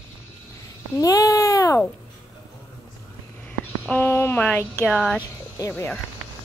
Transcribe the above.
Now! Oh my god. There we are.